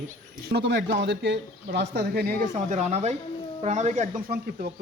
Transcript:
অন্যতম একজন আমাদেরকে রাস্তা দেখে নিয়ে গেছে আমাদের রানা ভাই। রানা ভাইকে একদম সংক্ষিপ্ত বক্তব্য।